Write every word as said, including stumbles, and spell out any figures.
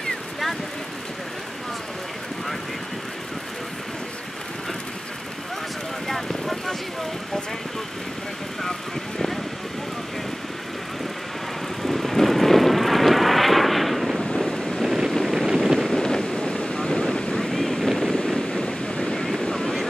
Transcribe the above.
Momento di presentarlo.